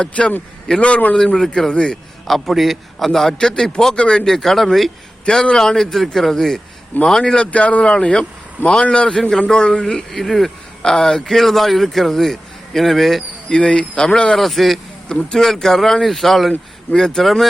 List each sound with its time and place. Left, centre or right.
0.0 s speech: left
1.2 s speech: centre
2.2 s speech: centre
5.2 s speech: centre
7.5 s speech: left
10.1 s speech: centre
13.5 s speech: left
14.3 s speech: centre
15.1 s speech: centre